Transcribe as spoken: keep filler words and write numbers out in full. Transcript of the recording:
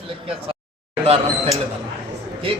ಅಂತ ಹೇಳಿದ್ದಾರೆ. ಹೀಗೆ.